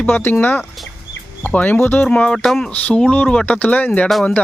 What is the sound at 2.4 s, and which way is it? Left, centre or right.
Speech, centre.